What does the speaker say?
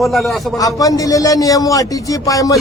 आपण दिलेल्या नियम अटीची पायमल्ली.